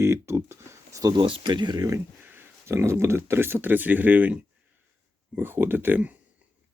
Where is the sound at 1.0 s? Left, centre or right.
Right.